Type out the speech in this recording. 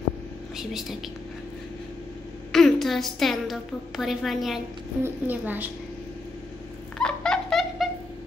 Musi być taki. To jest ten do porywania, nieważne.